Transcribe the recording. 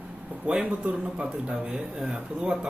இப்போ கோயம்புத்தூர்னு பார்த்துக்கிட்டாவே பொதுவாக.